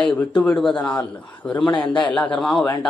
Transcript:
விட்டு விடுவதனால், வெறுமனை இருந்தால் எல்லா கர்மாவும் வேண்டாம்.